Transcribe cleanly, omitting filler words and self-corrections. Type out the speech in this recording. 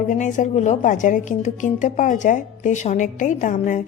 অর্গানাইজারগুলো বাজারে কিন্তু কিনতে পাওয়া যায়, বেশ অনেকটাই দাম নেয়।